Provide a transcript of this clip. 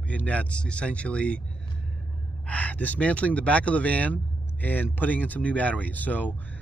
And that's essentially dismantling the back of the van and putting in some new batteries. So